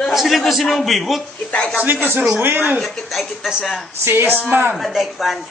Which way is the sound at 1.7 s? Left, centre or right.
Right.